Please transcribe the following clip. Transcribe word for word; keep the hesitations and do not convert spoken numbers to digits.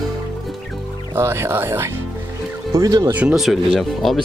Ay ay ay. Bu videomda şunu da söyleyeceğim. Abi.